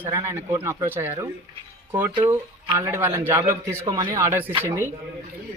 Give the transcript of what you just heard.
సరే అని ఆయన కోర్టును అప్రోచ్ అయ్యారు. కోర్టు ఆల్రెడీ వాళ్ళని జాబ్లోకి తీసుకోమని ఆర్డర్స్ ఇచ్చింది.